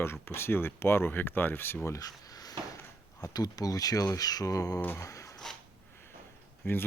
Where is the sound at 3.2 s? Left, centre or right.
Left.